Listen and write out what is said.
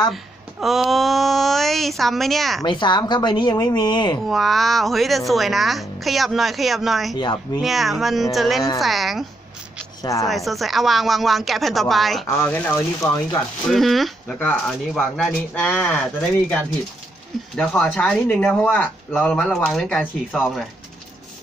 บ โอ้ยซ้ำไหมเนี่ย ไม่ซ้ำครับใบนี้ยังไม่มี ว้าว เฮ้ยแต่สวยนะ ขยับหน่อยขยับหน่อย ขยับมี เนี่ยมันจะเล่นแสง ใช่ สวยสวยสวยเอาวางวางวางแกะแผ่นต่อไป เอางั้นเอาอันนี้กองนี้ก่อน อือหือ แล้วก็เอาอันนี้วางหน้านี้น่าจะได้ไม่มีการผิด เดี๋ยวขอช้านิดนึงนะเพราะว่าเราระมัดระวังเรื่องการฉีกซองหน่อย